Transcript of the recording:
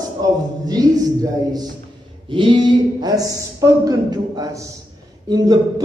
Of these days, he has spoken to us in the